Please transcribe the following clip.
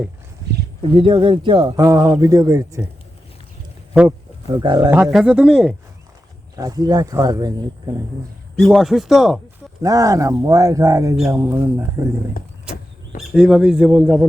Video করছো? হ্যাঁ হ্যাঁ, ভিডিও করছে। হোক। ভাত খাচ্ছ তুমি? কাশিরা খাওয়ার পাইনি। কি অসুস্থ? না না, বয়স হয়ে গেছে, বলুন না, চলবে। এইভাবেই জীবনযাপন।